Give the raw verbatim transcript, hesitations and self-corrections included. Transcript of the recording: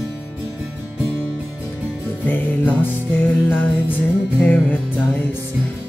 They lost their lives in paradise.